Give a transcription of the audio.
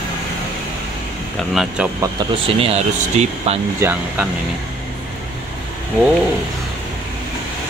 Karena copot terus ini harus dipanjangkan ini. Wow.